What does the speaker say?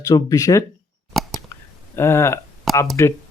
24-এর update.